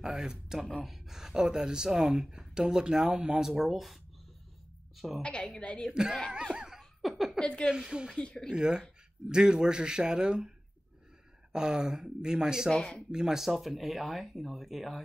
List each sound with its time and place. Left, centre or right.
0.0 s a woman's voice: centre
5.2 s a woman's voice: left
6.5 s laughter: centre
6.8 s laughter: centre
7.3 s a woman's voice: left
7.7 s a man's voice: right
11.5 s speech: centre
12.7 s a woman's voice: centre
13.1 s speech: centre